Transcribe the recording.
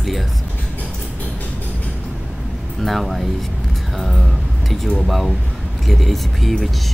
Clear. Now I teach you about clear DHCP, which.